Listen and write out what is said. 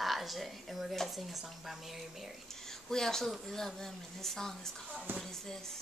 Aja, and we're gonna sing a song by Mary Mary. We absolutely love them, and this song is called What Is This?